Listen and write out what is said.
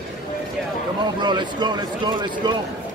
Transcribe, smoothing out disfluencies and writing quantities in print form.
Come on, bro. Let's go, let's go, let's go.